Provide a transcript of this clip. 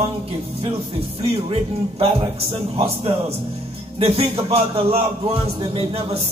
Funky, filthy, flea-ridden barracks and hostels. They think about the loved ones they may never see.